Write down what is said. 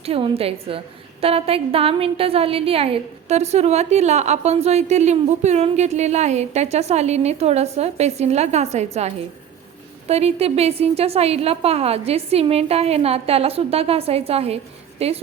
ठेवून द्यायचं. तर आता एक 10 मिनटं झालेली आहेत. तर सुरुवातीला आपण जो इथे लिंबू पिळून घेतलेला आहे त्याच्या सालीने थोडंसं बेसिनला घासायचं आहे. तर इथे बेसिनच्या साईडला पहा, जे सिमेंट आहे ना त्यालासुद्धा घासायचं आहे ते.